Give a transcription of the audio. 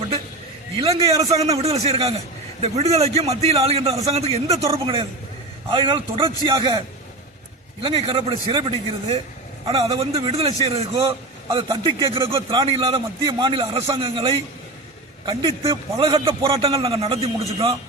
இலங்கை அரசாங்கம் தான் விடுதலை செய்யிருக்காங்க. இந்த விடுதலைக்கு மத்தியில் ஆளுகின்ற அரசாங்கத்துக்கு எந்த தொடர்பும் கிடையாது. ஆகையினால் தொடர்ச்சியாக இலங்கை கடற்படை சிறைப்பிடிக்கிறது. ஆனால் அதை வந்து விடுதலை செய்யறதுக்கோ அதை தட்டி கேட்கறதுக்கோ திராணி இல்லாத மத்திய மாநில அரசாங்கங்களை கண்டித்து பலகட்ட போராட்டங்கள் நாங்கள் நடத்தி முடிச்சிட்டோம்.